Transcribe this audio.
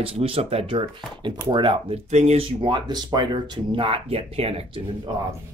Loosen up that dirt and pour it out. And the thing is, you want the spider to not get panicked and